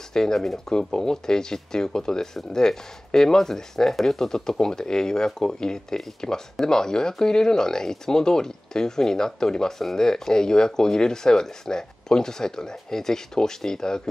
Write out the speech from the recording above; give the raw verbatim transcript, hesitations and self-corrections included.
ステイナビのクーポンを提示っていうことですんで、えー、まずですね、マリオット .com で予約を入れていきます。で、まあ予約入れるのはね、いつも通りというふうになっておりますんで、えー、予約を入れる際はですね、ポイントサイトね、えー、ぜひ通していただく。